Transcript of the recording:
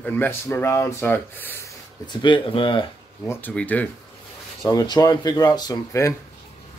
and mess them around. So it's a bit of a, what do we do? So I'm going to try and figure out something.